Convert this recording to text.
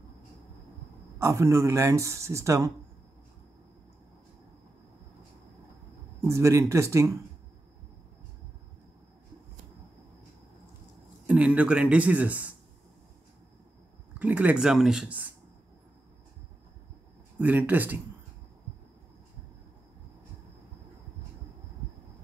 Of endocrine glands system is very interesting in endocrine diseases, clinical examinations, very interesting.